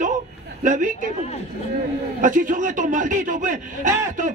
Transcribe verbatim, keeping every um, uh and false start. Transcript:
La víctima. Así son estos malditos, pues. Estos.